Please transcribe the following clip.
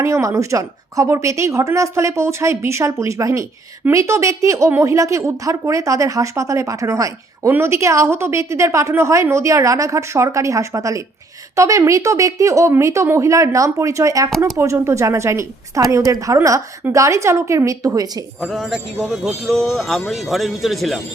স্থানীয় মানুষজন। খবর পেতেই ঘটনাস্থলে পৌঁছায় বিশাল পুলিশ বাহিনী। মৃত ব্যক্তি ও মহিলাকে উদ্ধার করে তাদের হাসপাতালে পাঠানো হয়। অন্যদিকে আহত ব্যক্তিদের পাঠানো হয় নদিয়ার রানাঘাট সরকারি হাসপাতালে। তবে মৃত ব্যক্তি ও মৃত মহিলার নাম পরিচয় এখনও পর্যন্ত জানা যায়নি। স্থানীয়দের ধারণা, গাড়ি চালকের মৃত্যু হয়েছে। ঘটনাটা কিভাবে ঘটলো, আমি ঘরের ভিতরে ছিলাম।